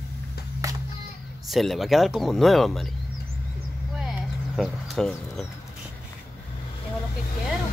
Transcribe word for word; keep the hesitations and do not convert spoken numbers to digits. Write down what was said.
Se le va a quedar como nueva, Mari. Sí, pues. Eso es lo que quiero.